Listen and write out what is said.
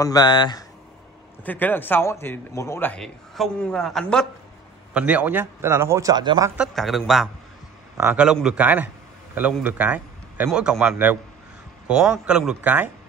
Còn về thiết kế đằng sau ấy, thì một mẫu đẩy không ăn bớt vật liệu nhé, tức là nó hỗ trợ cho bác tất cả các đường vào. Cái lông được cái này, cái lông được cái. Đấy, mỗi cổng vào đều có cái lông được cái.